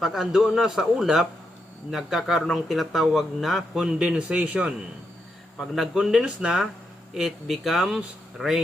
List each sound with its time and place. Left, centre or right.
0.0 s speech: centre
3.9 s a man's voice: centre
5.5 s a man's voice: centre